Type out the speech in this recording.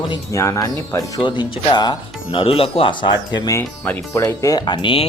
జ్ఞానాన్ని పరిశోధించుట నరులకు అసాధ్యమే. మరి ఇప్పుడైతే అనేక